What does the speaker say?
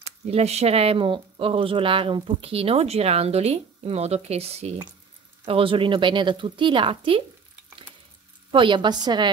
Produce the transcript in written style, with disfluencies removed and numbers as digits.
Li lasceremo rosolare un pochino girandoli in modo che si rosolino bene da tutti i lati. Poi abbasseremo.